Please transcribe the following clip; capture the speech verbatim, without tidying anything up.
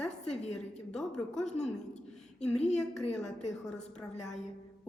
Серце вірить в добру кожну мить, і мрія крила тихо розправляє.